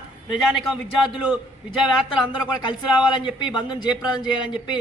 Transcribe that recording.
ప్రజానికం, విద్యార్థులు, విద్యావేత్తలు అందరూ కూడా కలిసి రావాలని చెప్పి బంద్ను జయప్రదం చేయాలని చెప్పి.